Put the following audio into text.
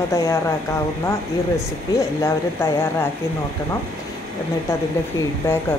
തയ്യാറാക്കാവുന്ന ഈ റെസിപ്പി എല്ലാവരും തയ്യാറാക്കി നോക്കണം. എന്നിട്ടതിന്റെ ഫീഡ്ബാക്ക്.